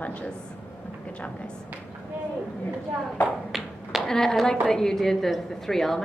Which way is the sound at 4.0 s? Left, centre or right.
Centre.